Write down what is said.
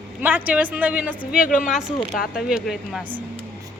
मागच्या वेळेस नवीनच वेगळं मास होतं, आता वेगळे मास.